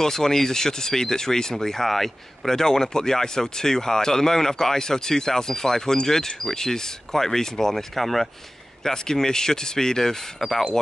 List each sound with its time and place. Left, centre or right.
0.0 s speech: centre
8.8 s speech: centre